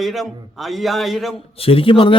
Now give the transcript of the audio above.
1000, 5000. ശരിക്കും പറഞ്ഞാൽ.